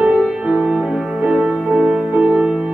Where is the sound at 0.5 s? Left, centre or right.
Centre.